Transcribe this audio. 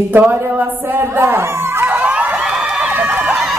Vitória Lacerda.